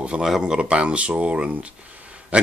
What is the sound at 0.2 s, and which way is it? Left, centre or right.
Speech, centre.